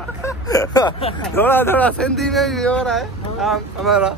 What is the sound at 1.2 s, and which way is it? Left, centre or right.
Speech, centre.